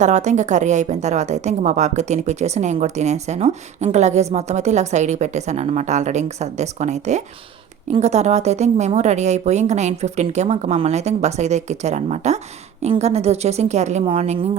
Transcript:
తర్వాత ఇంకా కర్రీ అయిపోయిన తర్వాత అయితే ఇంకా మా బాబుకి తినిపించేసి నేను కూడా తినేసాను. ఇంకా లగేజ్ మొత్తం అయితే ఇలా సైడ్కి పెట్టేశాను అనమాట ఆల్రెడీ ఇంక సర్దేసుకొని అయితే. ఇంకా తర్వాత అయితే ఇంక మేము రెడీ అయిపోయి ఇంకా 9:15కి ఏమో ఇంకా మమ్మల్ని అయితే ఇంక బస్ అయితే ఎక్కించారనమాట. ఇంకా ఇది వచ్చేసి ఇంక ఎర్లీ మార్నింగ్.